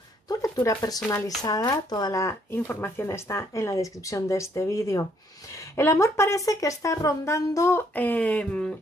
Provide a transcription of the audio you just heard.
Tu lectura personalizada, toda la información está en la descripción de este vídeo. El amor parece que está rondando.